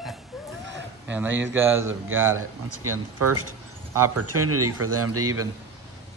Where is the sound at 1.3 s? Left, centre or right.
Right.